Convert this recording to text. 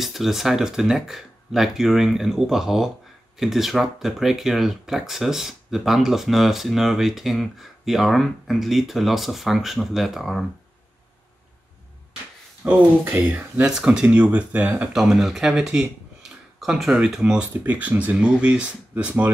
To the side of the neck, like during an Oberhau, can disrupt the brachial plexus, the bundle of nerves innervating the arm, and lead to a loss of function of that arm. Okay, let's continue with the abdominal cavity. Contrary to most depictions in movies, the small